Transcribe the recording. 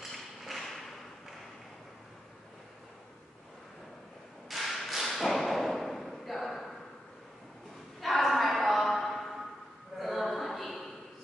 Go. That was my fault. It's a little clunky.